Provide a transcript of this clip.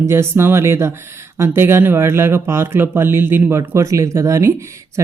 చేస్తున్నావా లేదా, అంతేగాని వాడిలాగా పార్క్లో పల్లీలు తిని పట్టుకోవట్లేదు కదా అని.